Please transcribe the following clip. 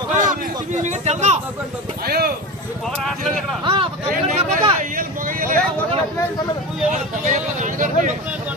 మీకు తెల్దాం.